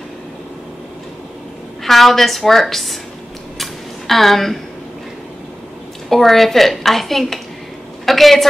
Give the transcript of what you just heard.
How this works, or if it, I think, okay, it's a